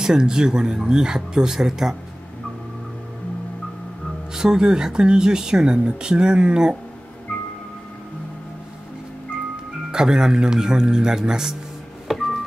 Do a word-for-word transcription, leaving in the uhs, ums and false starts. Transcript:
せんじゅうごねんに発表された創業ひゃくにじゅっしゅうねんの記念の壁紙の見本になります。